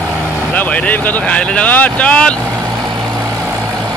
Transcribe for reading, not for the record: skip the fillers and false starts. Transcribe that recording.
ला भाई रे, इसका तो खींच ले जगह, चल।